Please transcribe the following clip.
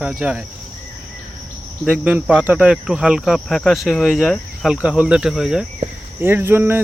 যায়। দেখবেন পাতাটা একটু হালকা ফ্যাকাশে হয়ে যায়, হালকা হলদেটে হয়ে যায়। এর জন্যে।